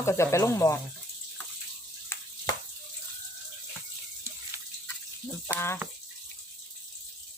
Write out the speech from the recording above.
ก็จะไปลงหม้อ น้ำปลา